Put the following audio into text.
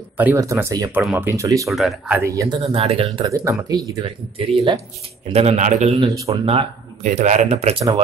பரிவர்த்தனை செய்யப்படும் அப்படின்னு சொல்லி சொல்கிறாரு. அது எந்தெந்த நாடுகள்ன்றது நமக்கு இது வரைக்கும் தெரியல. எந்தெந்த நாடுகள்னு சொன்னால் வேற என்ன பிரச்சனை.